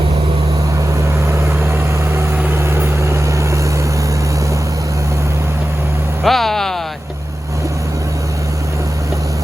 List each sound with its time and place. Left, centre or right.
1.4 s vehicle: right
6.2 s music: centre